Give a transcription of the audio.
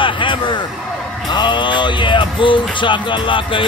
Hammer. Oh yeah, boom chakalaka.